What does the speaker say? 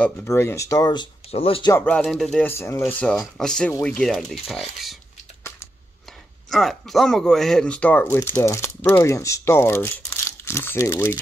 Up the Brilliant Stars. So let's jump right into this and let's see what we get out of these packs. Alright, so I'm gonna go ahead and start with the Brilliant Stars. Let's see what we